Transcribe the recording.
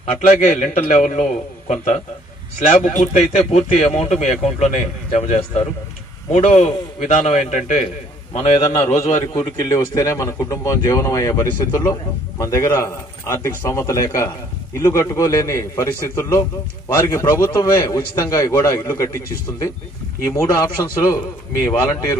అట్లాగే లింటల్ లెవెల్లో కొంత స్లాబ్ పూర్తయితే పూర్తి అమౌంట్ మీ అకౌంట్లోనే జమ చేస్తారు. మూడో విధానం ఏంటంటే, మనం ఏదన్నా రోజువారీ కూలికెళ్ళి వస్తేనే మన కుటుంబం జీవనం అయ్యే పరిస్థితుల్లో, మన దగ్గర ఆర్థిక స్తోమత లేక ఇల్లు కట్టుకోలేని పరిస్థితుల్లో వారికి ప్రభుత్వమే ఉచితంగా కూడా ఇల్లు కట్టించిస్తుంది. ఈ మూడు ఆప్షన్స్ మీ వాలంటీర్.